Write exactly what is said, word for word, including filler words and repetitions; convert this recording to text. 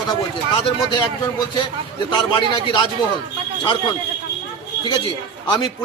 কথা বলছে। তাদের মধ্যে একজন বলছে যে তার বাড়ি নাকি রাজমহল, ঝাড়খণ্ড। ঠিক আছে, আমি।